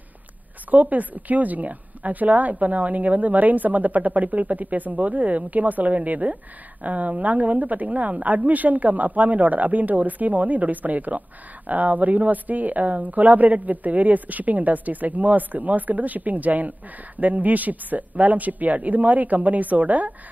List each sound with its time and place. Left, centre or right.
0.7 s a woman's voice: right